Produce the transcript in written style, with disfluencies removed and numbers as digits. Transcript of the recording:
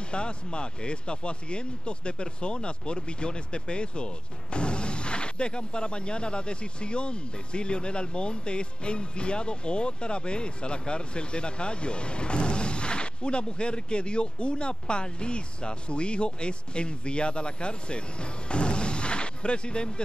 Fantasma que estafó a cientos de personas por millones de pesos. Dejan para mañana la decisión de si Leonel Almonte es enviado otra vez a la cárcel de Najayo. Una mujer que dio una paliza a su hijo es enviada a la cárcel. Presidente.